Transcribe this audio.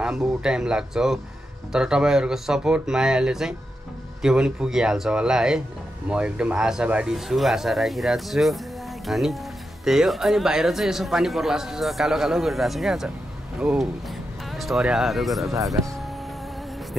आम्बो टाइम लाग्छ हो। तर तपाईँहरूको सपोर्ट मायाले चाहिँ त्यो पनि पुगिहाल्छ होला है। म एकदम आशावादी छु, आशा राखिरहेको छु। अनि त्यही हो। अनि बाहिर चाहिँ यसो पानी पर्ला जस्तो छ, कालो कालो गरिरहेको छ क्या आज। ओ यस्तो हरियारो गरिरहेको छ आकाश।